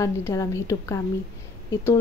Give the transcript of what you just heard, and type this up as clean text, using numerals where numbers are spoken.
Di dalam hidup kami. Itu.